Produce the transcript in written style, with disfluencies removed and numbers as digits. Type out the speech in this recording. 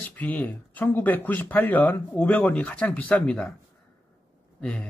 1998년 500원이 가장 비쌉니다. 예.